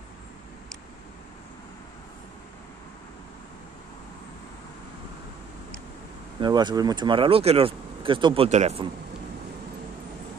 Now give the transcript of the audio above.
Non voy a subir mucho máis la luz, que estou pol teléfono.